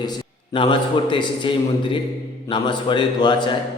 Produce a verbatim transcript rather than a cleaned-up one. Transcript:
নামাজ পড়তে এসেছে এই মন্দিরে, নামাজ পড়ে দোয়া চায়।